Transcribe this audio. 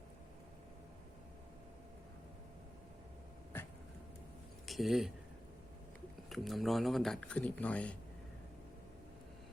โอเค จุ่มน้ำร้อนแล้วก็ดัดขึ้นอีกหน่อย